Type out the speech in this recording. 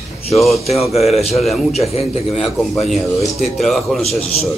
Yo tengo que agradecerle a mucha gente que me ha acompañado. Este trabajo no se hace solo.